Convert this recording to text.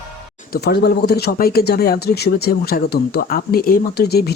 তো ফার্স্ট বাংলা পক্ষ থেকে সবাইকে জানাই আন্তরিক শুভেচ্ছা এবং স্বাগতম। তো আপনি এইমাত্র যে